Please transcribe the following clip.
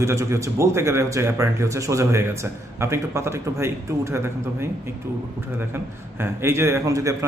দুইটা চোখই হচ্ছে বলতে গেলে হচ্ছে অ্যাপারেন্টলি হচ্ছে সোজা হয়ে গেছে। আপনি একটু পাতাটা একটু ভাই একটু উঠে দেখেন তো ভাই, একটু উঠে দেখেন। হ্যাঁ, এই যে এখন যদি আপনার